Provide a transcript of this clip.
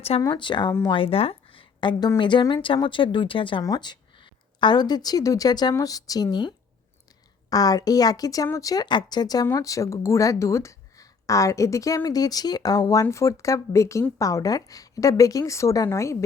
চামচ ময়দা, একদম মেজারমেন্ট চামচের 2 চা চামচ। আরও দিচ্ছি 2 চা চামচ চিনি, আর এই একই চামচের 1 চা চামচ গুঁড়া দুধ। আর এদিকে আমি দিয়েছি 1/4 cup baking powder. এটা বেকিং সোডা নয়।